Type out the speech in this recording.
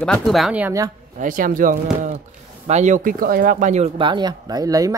Các bác cứ báo nha em nhá. Đấy, xem giường bao nhiêu kích cỡ nha bác, bao nhiêu cứ báo nha em. Đấy, lấy mã.